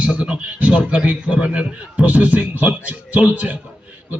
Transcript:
যেন সরকারিকরণের প্রসেসিং হচ্ছে, চলছে এখন।